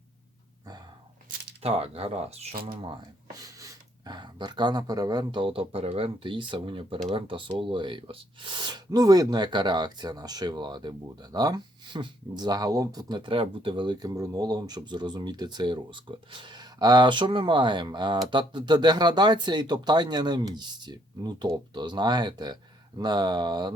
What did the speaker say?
Так, гаразд, що ми маємо? Беркана перевернута, Ото перевернута, Іса, Вуньо перевернута, Соло Ейвас. Ну, видно, яка реакція нашої влади буде, да? Загалом тут не треба бути великим рунологом, щоб зрозуміти цей розклад. А що ми маємо? Та деградація і топтання на місці. Ну, тобто, знаєте, на,